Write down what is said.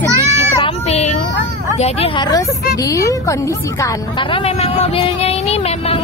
Sedikit ramping, jadi harus dikondisikan karena memang mobilnya ini memang.